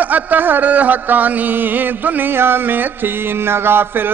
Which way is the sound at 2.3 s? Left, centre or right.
Right.